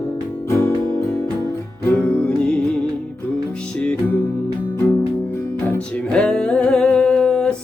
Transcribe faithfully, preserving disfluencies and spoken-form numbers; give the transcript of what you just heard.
눈이 부시는 아침.